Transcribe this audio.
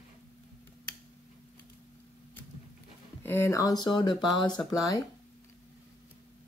And also the power supply.